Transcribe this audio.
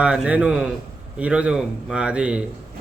నేను ఈరోజు అది.